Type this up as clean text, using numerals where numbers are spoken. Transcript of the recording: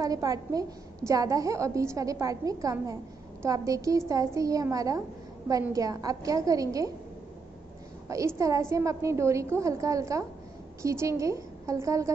वाले पार्ट में ज़्यादा है और बीच वाले पार्ट में कम है। तो आप देखिए इस तरह से ये हमारा बन गया। आप क्या करेंगे, और इस तरह से हम अपनी डोरी को हल्का हल्का खींचेंगे, हल्का हल्का।